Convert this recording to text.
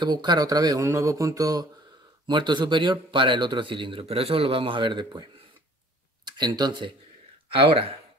Buscar otra vez un nuevo punto muerto superior para el otro cilindro, pero eso lo vamos a ver después. Entonces, ahora,